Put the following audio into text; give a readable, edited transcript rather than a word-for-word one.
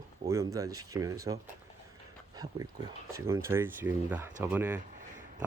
오염도 안 시키면서 하고 있고요. 지금 저희 집입니다. 저번에.